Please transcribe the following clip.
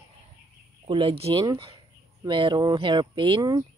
Collagen. Merong hairpin.